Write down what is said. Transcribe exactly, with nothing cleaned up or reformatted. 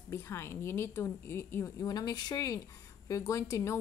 Behind. You need to you, you, you wanna make sure you, you're going to know.